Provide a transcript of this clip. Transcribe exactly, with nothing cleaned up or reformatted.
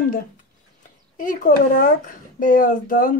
Şimdi ilk olarak beyazdan.